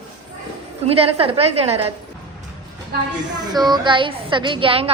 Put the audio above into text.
तुम्ही त्यांना सरप्राईज देणार आहात. सो गाईज, सगळी गँग.